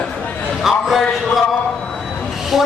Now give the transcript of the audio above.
আমরা এই সুরাহা।